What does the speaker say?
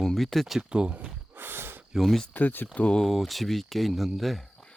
밑에 집도, 요 밑에 집도 집이 꽤 있는데.